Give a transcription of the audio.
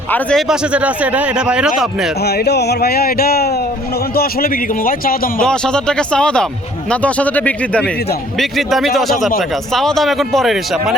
আর যে এই পাশে যেটা আছে এটা এটা ভাই, এটা তো আপনার? হ্যাঁ, এটাও আমার ভাইয়া। এটা মনে করেন 10 হলে বিক্রি করবো ভাই, চা দাম। 10,000 টাকা চাওয়া দাম না 10,000 টাকা বিক্রির দামে? বিক্রির দাম। বিক্রির দামই 10,000 টাকা, চাওয়া দাম এখন পরের হিসাব মানে।